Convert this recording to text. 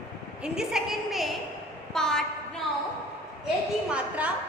Hindi second में पाठ 9 ए की मात्रा।